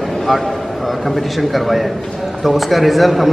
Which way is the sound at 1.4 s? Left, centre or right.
Centre.